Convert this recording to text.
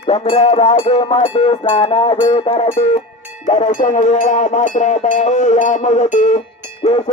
चंद्रभागेमध्ये स्नानाजे करते, दर्शन वेळा मात्र या मगते.